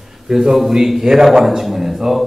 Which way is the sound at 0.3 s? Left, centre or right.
Centre.